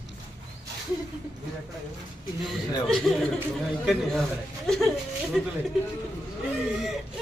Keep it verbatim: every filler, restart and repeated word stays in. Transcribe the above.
ఇక్కడనే లోకలే.